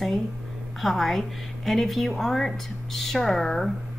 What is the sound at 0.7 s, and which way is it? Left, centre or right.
A woman's voice, centre.